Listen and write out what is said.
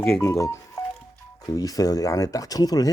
있는 거 그 있어요. 안에 딱 청소를 해.